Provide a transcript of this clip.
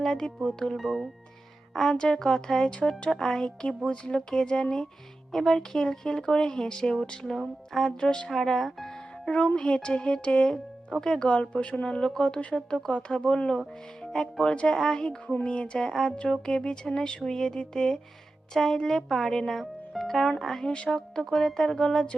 আহ্লাদি পুতুল বউ। আদ্রের কথায় ছোট্ট আহি কি বুঝলো কে জানে, এবার খিলখিল করে হেসে উঠল। আদ্র সারা রুম হেঁটে হেঁটে ওকে গল্প শোনালো, কত সত্য কথা বলল। এক পর্যায়ে আহি ঘুমিয়ে যায়। আদ্র ওকে বিছানায় শুইয়ে দিতে চাইলে পারে না, কারণ আহি শক্ত করে তার গলা।